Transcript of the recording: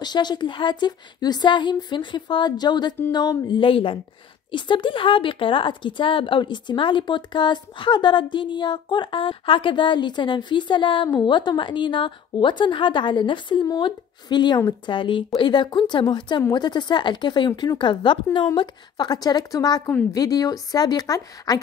شاشة الهاتف يساهم في انخفاض جودة النوم ليلا. استبدلها بقراءة كتاب أو الاستماع لبودكاست، محاضرة دينية، قرآن، هكذا لتنام في سلام وطمأنينة وتنهض على نفس ال mood في اليوم التالي. وإذا كنت مهتم وتتساءل كيف يمكنك ضبط نومك، فقد شاركت معكم فيديو سابقا عن.